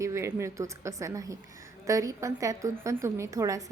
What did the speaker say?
वेळ मिळतोच असं नाही, तरी पण त्यातून पण तुम्ही थोडासा.